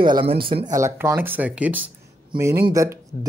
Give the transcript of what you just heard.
Elements in electronic circuits, meaning that